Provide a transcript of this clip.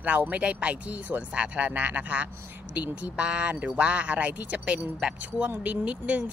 เราไม่ได้ไปที่สวนสาธารณะนะคะ ดินที่บ้านหรือว่าอะไรที่จะเป็นแบบช่วงดินนิดนึง